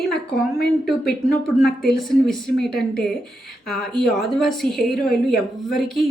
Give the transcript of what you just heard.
నాకు కామెంట్ పెట్టినప్పుడు నాకు తెలిసిన విషయం ఏంటంటే, ఈ ఆదివాసీ హెయిర్ ఆయిల్ ఎవ్వరికీ.